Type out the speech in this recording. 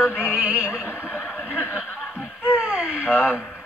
Be. Ah.